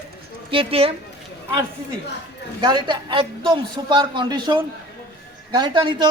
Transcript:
KTM RCG. গাড়িটা একদম super condition. গাড়িটা নিতে।